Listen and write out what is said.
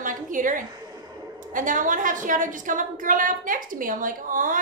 My computer, and then I want to have Shadow just come up and curl up next to me. I'm like, oh,